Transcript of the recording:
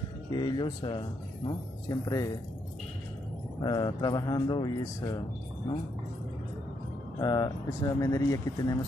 Que ellos, ¿no?, siempre trabajando y es, ¿no?, esa minería que tenemos.